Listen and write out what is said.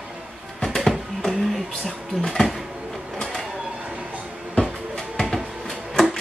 이를 잎싹.